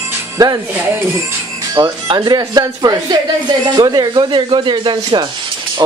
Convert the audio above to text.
Dance. Oh, Andreas, dance first. Dance there, dance there, dance. Go there, go there, go there, dance ka.